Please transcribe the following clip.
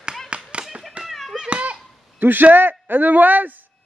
Touché, un de moins.